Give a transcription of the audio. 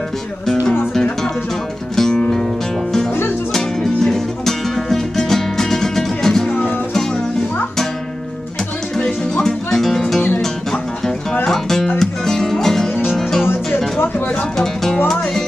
Puis c'est bon, hein, ça fait l'affaire déjà. Hein. Déjà, de toute façon, je me dis, en plus, genre noir. Attendez, j'ai pas les cheveux noirs, c'est pas, elle a les cheveux noirs. Voilà, avec les cheveux noirs et les cheveux genre, tu sais, droits comme ça. Droit et.